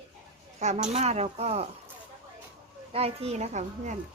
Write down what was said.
ค่ะมาม่าเราก็ได้ที่แล้วค่ะเพื่อน